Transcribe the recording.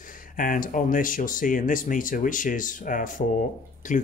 And on this, you'll see in this meter, which is for